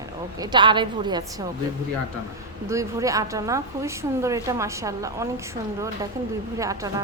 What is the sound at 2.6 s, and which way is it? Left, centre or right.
A woman's voice, centre.